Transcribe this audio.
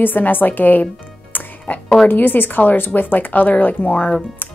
Use them as like a, or to use these colors with like other like more